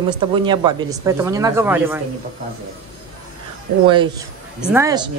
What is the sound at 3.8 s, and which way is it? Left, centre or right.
A woman's voice, centre.